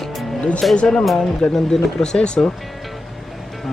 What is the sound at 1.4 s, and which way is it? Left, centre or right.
Speech, left.